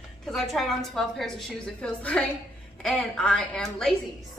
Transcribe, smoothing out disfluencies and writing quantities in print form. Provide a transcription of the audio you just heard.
Because I've tried on 12 pairs of shoes, it feels like, and I am lazy.